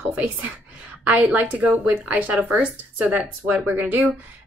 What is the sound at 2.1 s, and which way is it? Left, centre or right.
Speech, right.